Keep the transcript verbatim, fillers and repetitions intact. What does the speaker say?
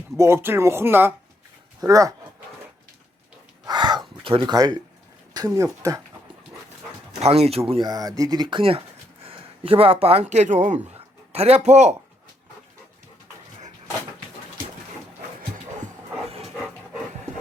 뭐 엎질르면 혼나. 들어가. 하, 저리 갈 틈이 없다. 방이 좁으냐, 니들이 크냐. 이렇게 봐, 아빠 안 깨 좀. 다리 아파.